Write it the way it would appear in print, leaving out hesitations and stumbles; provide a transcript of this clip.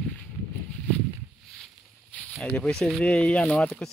Aí depois você vê aí a nota que